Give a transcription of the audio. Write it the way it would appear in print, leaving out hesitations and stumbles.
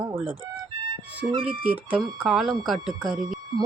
உள்ளது. சூழி தீர்த்தம் காலம் காட்டு கருவி.